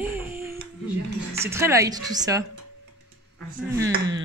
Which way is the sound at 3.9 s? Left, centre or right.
Right.